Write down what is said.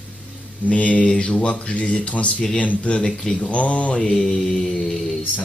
Mais je vois que je les ai transférés un peu avec les grands et ça.